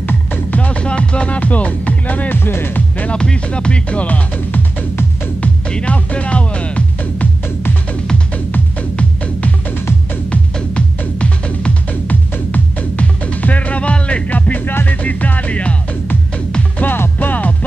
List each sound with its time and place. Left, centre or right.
0.0 s music: left
0.6 s music: left
2.3 s speech: left
3.0 s speech: left
4.5 s music: left
5.7 s speech: left
8.9 s music: left
16.7 s music: left